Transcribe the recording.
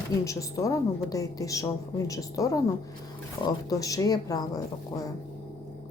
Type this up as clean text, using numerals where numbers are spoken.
іншу сторону, буде йти шов в іншу сторону, хто шиє правою рукою.